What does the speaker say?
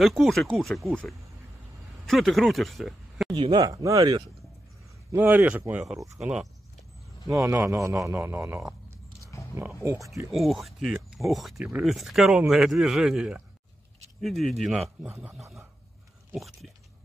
Да кушай, кушай, кушай. Чего ты крутишься? Иди, на орешек. На орешек, моя хорошая, на. На, на, на, на, на, на, на. На, ух ты, ух ты, ух ты, блин, коронное движение. Иди, иди, на, на, на, на, на. Ух ты.